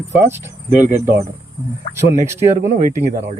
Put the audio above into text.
Fast, they will get the order. So next ಇಯರ್ಗೂ waiting ಇದ್ದಾರೆ already.